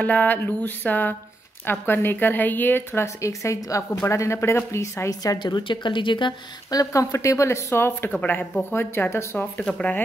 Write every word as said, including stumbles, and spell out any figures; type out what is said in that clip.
Loose सा आपका नेकर है ये, थोड़ा एक साइज आपको बड़ा लेना पड़ेगा। Please size chart जरूर चेक कर लीजिएगा। मतलब कंफर्टेबल है, सॉफ्ट कपड़ा है, बहुत ज़्यादा सॉफ्ट कपड़ा है।